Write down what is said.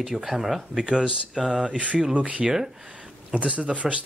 Your camera, because if you look here, this is the first.